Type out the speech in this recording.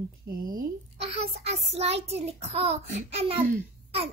Okay. It has a slide in the car and